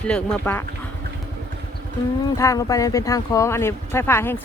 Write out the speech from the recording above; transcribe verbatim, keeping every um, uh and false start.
เลิกเมื่อปะ อืมทางลงไปมันเป็นทางโค้งอันนี้ไฟฟ้าแห่ง